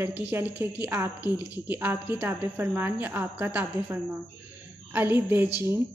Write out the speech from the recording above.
लड़की क्या लिखेगी? आपकी लिखेगी, आपकी ताब फरमान या आपका ताब फरमान। अलिफ बे जीम।